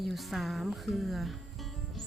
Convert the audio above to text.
อยู่สามเครือ